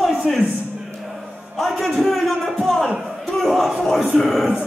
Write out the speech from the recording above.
Voices! I can hear you, Nepal! Do you have voices?